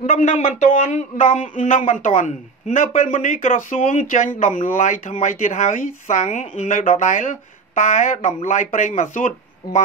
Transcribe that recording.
ដំណឹងបន្ទាន់ដំណឹងបន្ទាន់នៅពេលមុននេះក្រសួងចេញតម្លៃថ្មីទៀតហើយសាំងនៅដដែលតែតម្លៃប្រេងម៉ាស៊ូត។